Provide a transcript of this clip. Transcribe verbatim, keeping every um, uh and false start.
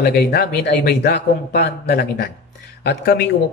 Palagay namin ay may dakong panalanginan. At kami umupo.